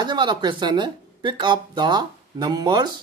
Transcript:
आज हमारा क्वेश्चन है, pick up the numbers.